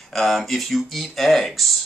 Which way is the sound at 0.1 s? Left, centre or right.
Centre.